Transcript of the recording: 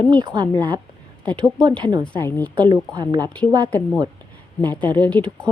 มีความลับ แต่ทุกบนถนนสายนี้ก็รู้ความลับที่ว่ากันหมด แม้แต่เรื่องที่ทุกคน